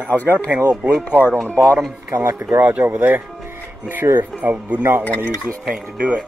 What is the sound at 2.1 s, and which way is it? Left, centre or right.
Speech, right.